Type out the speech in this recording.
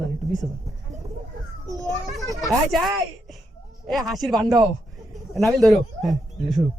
একটু পিছে যান। এই যাই, এ হাসির বান্ড নাবিল ধরো। হ্যাঁ, শুরু।